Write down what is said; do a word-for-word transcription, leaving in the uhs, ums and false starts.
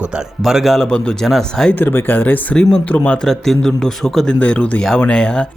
ಬರಗಾಲ ಬಂದು ಜನ ಸಾಯ್ತಿರ್ಬೇಕಾದ್ರೆ ಶ್ರೀಮಂತರು ಮಾತ್ರ ತಿಂದುಂಡು ಸುಖದಿಂದ ಇರುವುದು ಯಾವ ನ್ಯಾಯ?